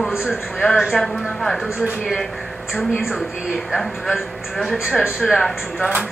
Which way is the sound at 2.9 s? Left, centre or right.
Centre.